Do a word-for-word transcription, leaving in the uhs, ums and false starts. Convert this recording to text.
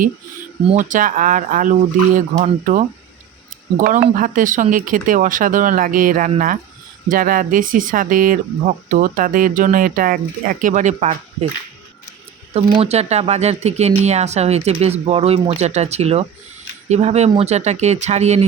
মোচা আর আলু দিয়ে ঘন্ট। গরম ভাতের সঙ্গে খেতে অসাধারণ লাগে এই রান্না। যারা দেশি স্বাদের ভক্ত তাদের জন্য এটা এক একেবারে পারফেক্ট। তো মোচাটা বাজার থেকে নিয়ে আসা হয়েছে, বেশ বড়ই মোচাটা ছিল। এভাবে মোচাটাকে ছাড়িয়ে।